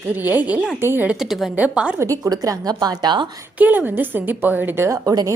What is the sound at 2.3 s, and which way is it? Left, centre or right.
Speech, right.